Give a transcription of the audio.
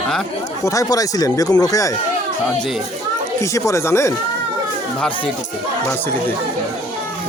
হ্যাঁ। কোথায় পড়াইছিলেন? বেগম রোকেয়ায়? হ্যাঁ, জি। কিসে পড়ে জানেন? ভার্সিটিতে। ভার্সিটিতে।